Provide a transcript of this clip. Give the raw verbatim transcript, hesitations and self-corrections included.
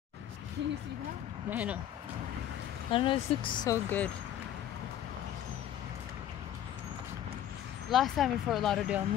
Can you see that? I know. I don't know, this looks so good. Last time in Fort Lauderdale.